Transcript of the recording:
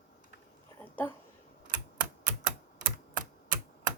Vänta.